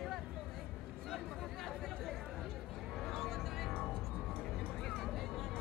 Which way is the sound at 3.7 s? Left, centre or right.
Left.